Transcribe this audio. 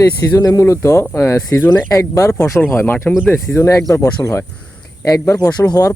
এই সিজনে মূলত সিজনে একবার ফসল হয়, মাঠের মধ্যে সিজনে একবার ফসল হয়। একবার ফসল হওয়ার